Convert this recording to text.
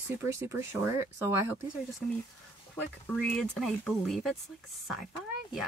Super, super short. So I hope these are just gonna be quick reads, and I believe it's like sci-fi. Yeah.